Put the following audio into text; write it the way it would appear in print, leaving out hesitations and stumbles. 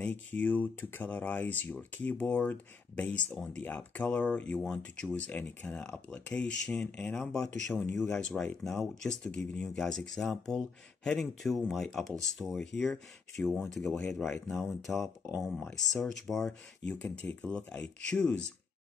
Make you to colorize your keyboard based on the app color. You want to choose any kind of application, and I'm about to show you guys right now, just to give you guys example. Heading to my Apple Store here, if you want to go ahead right now and top on my search bar, you can take a look. I choose